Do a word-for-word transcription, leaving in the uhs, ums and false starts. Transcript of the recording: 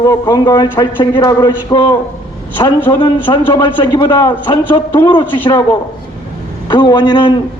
건강을 잘 챙기라 그러시고 산소는 산소 발생기보다 산소통으로 쓰시라고. 그 원인은.